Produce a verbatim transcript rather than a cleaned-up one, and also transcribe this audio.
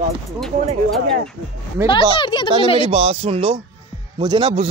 मेरी बात, पहले मेरी बात सुन लो। मुझे ना।